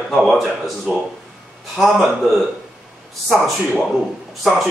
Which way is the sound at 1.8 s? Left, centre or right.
Centre.